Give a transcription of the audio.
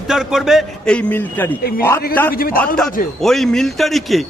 উদ্ধার করবে এই মিলিটারি। অর্থাৎ ওই মিলিটারিকে।